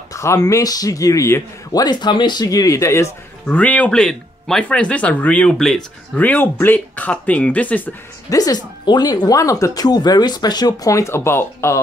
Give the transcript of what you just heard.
Tameshigiri. What is Tameshigiri? That is real blade. My friends, these are real blades. Real blade cutting. This is only one of the two very special points about